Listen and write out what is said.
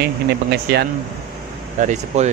Ini pengisian dari spool.